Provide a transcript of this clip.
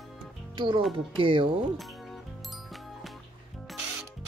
뚫어 볼게요.